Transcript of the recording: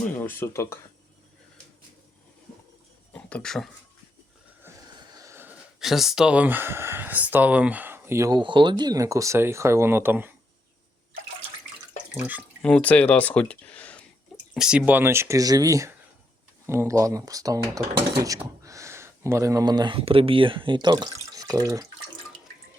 Ну і ось так. Так що. Зараз ставимо його в холодильник усе, і хай воно там. Ось. Ну, цей раз хоч всі баночки живі. Ну ладно, поставимо так на печку. Марина мене приб'є і так скаже.